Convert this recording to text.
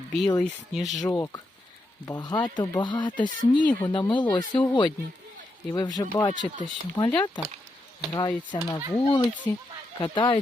Білий сніжок. Багато-багато снігу намело сьогодні. І ви вже бачите, що малята граються на вулиці, катаються.